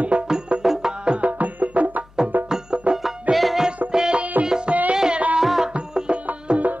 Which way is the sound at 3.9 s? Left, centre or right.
Centre.